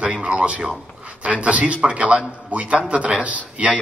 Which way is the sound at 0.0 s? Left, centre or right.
Right.